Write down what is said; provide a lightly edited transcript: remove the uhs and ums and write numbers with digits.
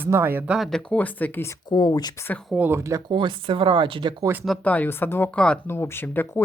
Знає, да? Для когось це якийсь коуч, психолог, для когось це врач, для когось нотаріус, адвокат, ну, в общем, для когось.